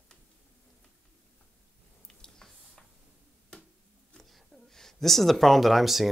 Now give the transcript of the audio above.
This is the problem that I'm seeing.